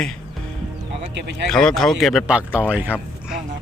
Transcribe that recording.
เขาก็เก็บไปใช้ เขาเก็บไปปักต่อยครับ ต้องครับ